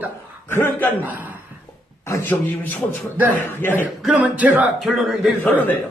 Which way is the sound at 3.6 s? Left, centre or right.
Left.